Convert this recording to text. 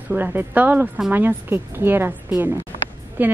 De todos los tamaños que quieras tiene.